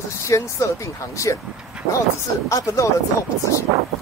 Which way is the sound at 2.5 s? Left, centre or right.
Left.